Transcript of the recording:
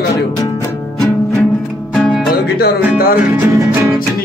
ڏيو. گٽار وري تار.